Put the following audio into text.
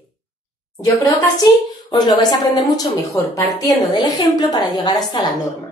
Yo creo que así os lo vais a aprender mucho mejor, partiendo del ejemplo para llegar hasta la norma.